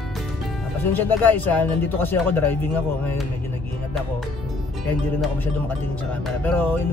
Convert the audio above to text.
Pasensya na guys, nandito kasi ako, driving ako ngayon, medyo nag-iingat ako. Kaya hindi rin ako masyado makatingin sa camera. Pero in